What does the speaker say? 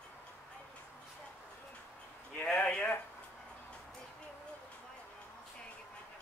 I just sneak out the room. Yeah. They should be a little bit quiet, Mom. Okay, I get my.